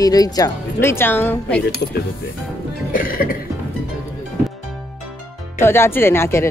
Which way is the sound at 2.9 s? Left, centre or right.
Left.